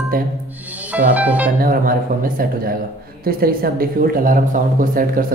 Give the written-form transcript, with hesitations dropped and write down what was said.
सकते हैं। तो आपको करना है और हमारे फ़ोन में सेट हो जाएगा। तो इस तरीके से आप default alarm sound को सेट कर सकते।